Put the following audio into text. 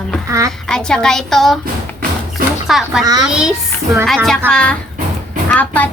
At saka ito, suka, patis, at saka apat.